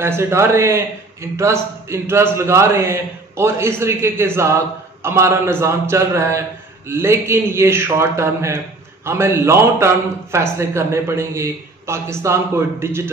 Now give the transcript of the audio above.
पैसे डाल रहे हैं, इंटरेस्ट लगा रहे हैं और इस तरीके के साथ हमारा निज़ाम चल रहा है। लेकिन ये शॉर्ट टर्म है, हमें लॉन्ग टर्म फैसले करने पड़ेंगे। पाकिस्तान को डिजिटल।